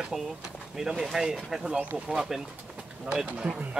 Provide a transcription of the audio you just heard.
คงมีดำริให้ทดลองปลูกเพราะว่าเป็น